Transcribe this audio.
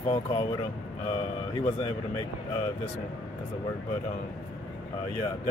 Phone call with him. He wasn't able to make this one because of work, but yeah.